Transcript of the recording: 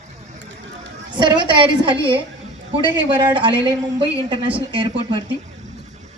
सर्व तयारी झाली आहे. पुढे हे वराड आलेले मुंबई इंटरनॅशनल एअरपोर्टवरती.